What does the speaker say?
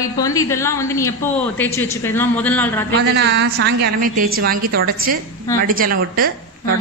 இப்போ வந்து இதெல்லாம் வந்து நீ எப்போ தேய்ச்சி வச்சுப்ப? இதெல்லாம் முதல் நாள் ராத்திரி? முத நாள் சாயங்காலமே தேய்ச்சி வாங்கி தொடச்சி மடிஜலம் விட்டு.